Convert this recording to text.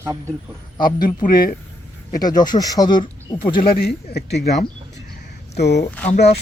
আব্দুলপুরে। এটা যশোর সদর উপজেলারই একটি গ্রাম। তো আমরা।